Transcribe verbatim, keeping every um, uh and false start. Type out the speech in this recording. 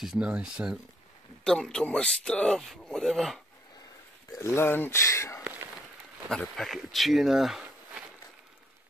This is nice, so dumped all my stuff, whatever. Bit of lunch, had a packet of tuna.